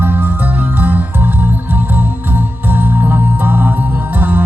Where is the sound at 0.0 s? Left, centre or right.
Right.